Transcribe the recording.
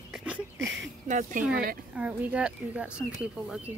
That's paint on it. All right, we got some people looking.